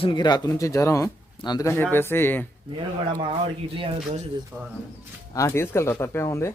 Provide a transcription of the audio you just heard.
రాత్రి నుంచి జ్వరం, అందుకని చెప్పేసి నేను కూడా మా ఆవిడకి ఇడ్లీ దోశ తీసుకోవాలి. తీసుకెళ్ళరా, తప్పేముంది.